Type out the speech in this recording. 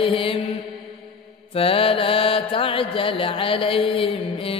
فلا تعجل عليهم.